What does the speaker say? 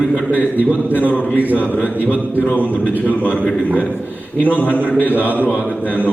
ಕಟ್ಟೆ ಇವತ್ತೇನಾದ್ರು ರಿಲೀಸ್ ಆದ್ರೆ, ಇವತ್ತಿರೋ ಒಂದು ಡಿಜಿಟಲ್ ಮಾರ್ಕೆಟಿಂಗ್ ಇನ್ನೊಂದು 100 ಡೇಸ್ ಆದ್ರೂ ಆಗುತ್ತೆ ಅನ್ನೋ.